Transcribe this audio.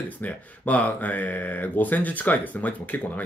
ですね、まあ、5センチ近いですね。まあ、いつも結構長い。